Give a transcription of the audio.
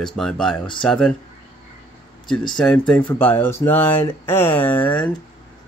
Here's my BIOS 7. Do the same thing for BIOS 9 and